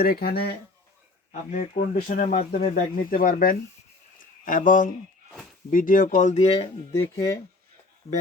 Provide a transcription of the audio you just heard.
এখানে আপনি কন্ডিশনের মাধ্যমে ব্যাগ নিতে পারবেন এবং ভিডিও কল দিয়ে দেখে।